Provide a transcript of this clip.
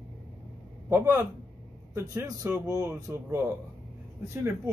ဘဘ သီချင်းဆိုဖို့ဆိုပြီးတော့ သီချင်းတွေပို့။